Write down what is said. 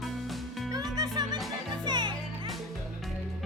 তোমাকে সবাই।